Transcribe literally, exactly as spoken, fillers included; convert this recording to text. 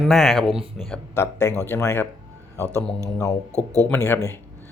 หน้าครับผมนี่ครับตัดแต่งออกจังหน่อยครับเอาตะมองเงาๆก๊กๆมันนี่ครับนี่